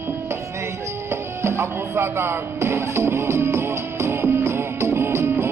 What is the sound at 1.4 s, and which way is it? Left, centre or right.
Music, right.